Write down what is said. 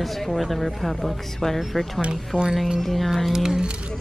For the Republic sweater for $24.99.